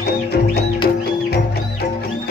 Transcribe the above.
(no speech)